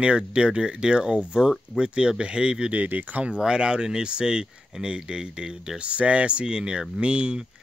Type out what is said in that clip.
They're overt with their behavior. They come right out and they say, and they're sassy and they're mean.